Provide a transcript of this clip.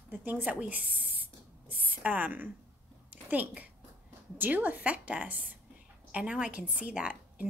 The things that we think do affect us. And now I can see that in